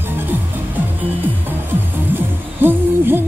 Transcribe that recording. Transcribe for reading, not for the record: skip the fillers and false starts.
黄河。